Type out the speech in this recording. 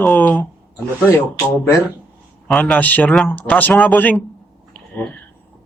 O Ano to eh, October. Last year lang. Taas mga bossing. Oh.